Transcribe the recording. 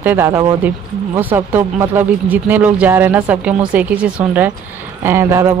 दादा बौदी। वो सब तो मतलब जितने लोग जा रहे हैं ना, सबके मुँह से एक ही चीज़ सुन रहे हैं, दादा।